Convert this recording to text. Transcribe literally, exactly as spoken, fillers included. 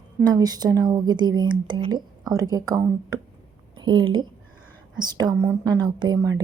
ನಾವು ಇಷ್ಟು ಜನ ಹೋಗಿದ್ದೀವಿ ಅಂತೇಳಿ ಅವರಿಗೆ ಕೌಂಟ್ ಹೇಳಿ ಅಷ್ಟು ಅಮೌಂಟನ್ನ ನಾವು ಪೇ ಮಾಡಿ.